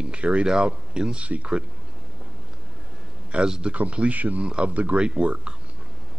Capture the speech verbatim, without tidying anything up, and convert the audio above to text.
Carried out in secret as the completion of the great work.